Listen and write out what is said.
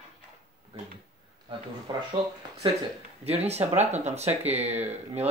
Погоди. А ты уже прошел. Кстати, вернись обратно, там всякие мелочи.